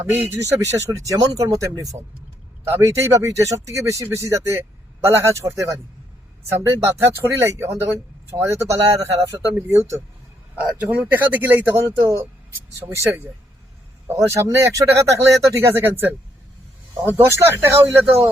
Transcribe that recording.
আমি এই জিনিসটা বিশ্বাস করি, যেমন কর্ম তেমনি ফল। তো আমি এটাই ভাবি যে সব থেকে বেশি বেশি যাতে বালা কাজ করতে পারি। সামটাইম বাদ কাজ করিলাই, এখন দেখুন সমাজে তো বালা আর খারাপ সবটা মিলিয়েও তো, আর যখন টাকা দেখিলাই তখন তো সমস্যা হয়ে যায়। তখন সামনে 100 টাকা থাকলে তো ঠিক আছে ক্যান্সেল, তখন 10 লাখ টাকা হইলে তো।